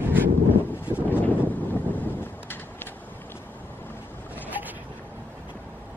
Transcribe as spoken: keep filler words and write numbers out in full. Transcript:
(no speech)